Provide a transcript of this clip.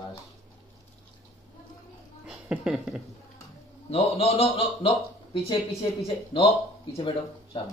No no no no no, पीछे पीछे पीछे, नो, पीछे बैठो, शाबाश।